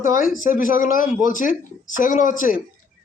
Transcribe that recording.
হয় সে বিষয়গুলো বলছি। সেগুলো হচ্ছে।